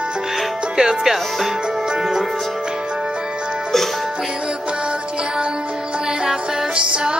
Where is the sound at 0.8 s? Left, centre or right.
Centre.